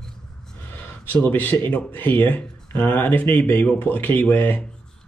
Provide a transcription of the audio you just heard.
So they'll be sitting up here, and if need be we'll put a keyway.